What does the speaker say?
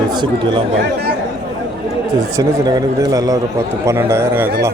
Jersey குட்டியெல்லாம் பாருங்க. சின்ன சின்ன கன்றுக்குட்டியெல்லாம் எல்லாம் ஒரு 10-12,000 இதெல்லாம்.